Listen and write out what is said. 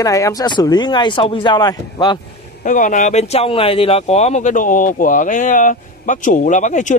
Cái này em sẽ xử lý ngay sau video này. Vâng. Thế còn bên trong này thì là có một cái đồ của cái bác chủ là bác ấy chuyên.